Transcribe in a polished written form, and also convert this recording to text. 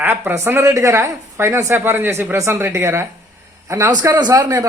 ప్రసన్న రెడ్డి గారా? ఫైనాన్స్ వ్యాపారం చేసి ప్రసన్న రెడ్డి గారా? నమస్కారం సార్, నేను.